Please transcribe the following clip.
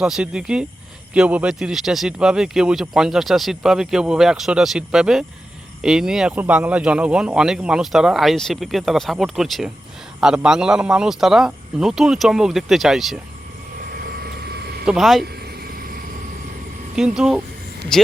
সিদ্দিকি, কেউ বলবে 30টা সিট পাবে, কেউ বলছে 50টা সিট পাবে, কেউ বলবে 100টা সিট পাবে। এই নিয়ে এখন বাংলার জনগণ, অনেক মানুষ তারা আইএসএফকে তারা সাপোর্ট করছে, আর বাংলার মানুষ তারা নতুন চমক দেখতে চাইছে। তো ভাই, কিন্তু যে